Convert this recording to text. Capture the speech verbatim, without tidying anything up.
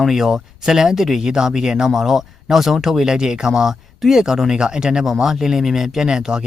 တွေရောဇာတ်လမ်းအသစ်တွေရေးသားပြီးတဲ့နောက်မှာတော့နောက်ဆုံးထုတ်ဝေလိုက်တဲ့အခါမှာသူ့ရဲ့ကာတွန်းတွေကအင်တာနက်ပေါ်မှာလျင်လျင်မြန်မြန်ပြန့်နှံ့သွားခဲ့။